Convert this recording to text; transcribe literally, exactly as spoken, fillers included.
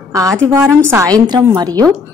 ఆదివారం సాయంత్రం మరియు.